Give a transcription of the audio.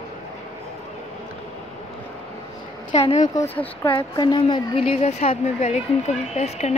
Channel को subscribe करना मत भूलिएगा, साथ में बेल आइकन को भी प्रेस करना।